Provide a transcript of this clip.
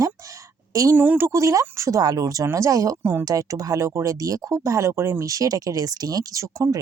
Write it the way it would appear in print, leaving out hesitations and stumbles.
এই নুনটুকু দিলাম শুধু আলুর জন্য। যাই হোক, নুনটা একটু ভালো করে দিয়ে খুব ভালো করে মিশিয়ে এটাকে রেস্টিংয়ে কিছুক্ষণ।